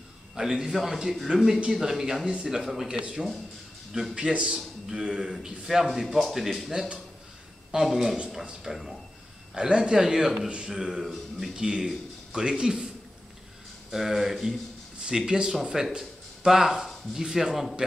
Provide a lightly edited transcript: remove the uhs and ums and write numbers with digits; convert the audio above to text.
Ah, les différents métiers. Le métier de Rémi Garnier, c'est la fabrication de pièces qui ferment des portes et des fenêtres en bronze principalement. À l'intérieur de ce métier collectif, ces pièces sont faites par différentes personnes.